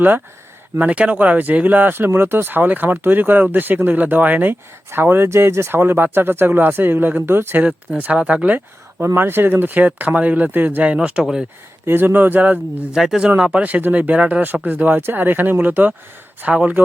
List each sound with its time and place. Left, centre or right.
0.8 s speech: right
7.6 s speech: right
9.1 s speech: right
10.8 s speech: centre
11.9 s speech: right
12.9 s speech: centre